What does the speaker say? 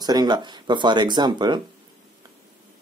சரிங்களா? இப்போ for example